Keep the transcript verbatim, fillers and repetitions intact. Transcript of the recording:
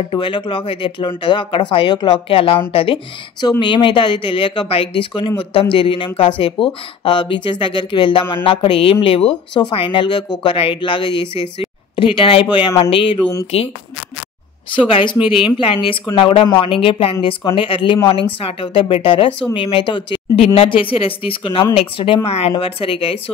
Twelve ఓ clock అయితే ఎట్లా ఉంటుందో అక్కడ ఫైవ్ ఓ క్లాక్కి అలా ఉంటుంది. సో మేమైతే అది తెలియక బైక్ తీసుకొని మొత్తం తిరిగినాం కాసేపు. బీచెస్ దగ్గరికి వెళ్దామన్నా అక్కడ ఏం లేవు. సో ఫైనల్గా ఒక రైడ్ లాగా చేసేసి రిటర్న్ అయిపోయామండి రూమ్కి. సో గైస్, మీరు ఏం ప్లాన్ చేసుకున్నా కూడా మార్నింగే ప్లాన్ చేసుకోండి, early morning start అవుతే బెటర్. సో మేమైతే వచ్చి డిన్నర్ చేసి రెస్ట్ తీసుకున్నాం. నెక్స్ట్ డే మా anniversary guys. So.